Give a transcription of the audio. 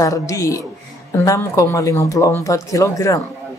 Di 6,54 kg.